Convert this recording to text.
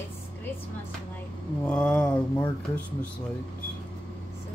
It's Christmas light. Wow, more Christmas lights. So